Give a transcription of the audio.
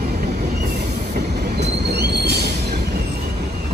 (no speech)